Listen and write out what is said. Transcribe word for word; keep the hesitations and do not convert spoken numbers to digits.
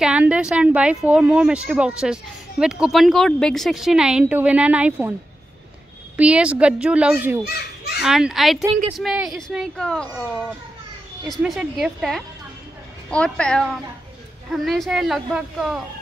Scan this and buy four more mystery boxes with coupon code big sixty nine to win an iPhone. P S Gajju loves you. And I think इसमें इसमें एक इसमें से gift है और हमने इसे लगभग।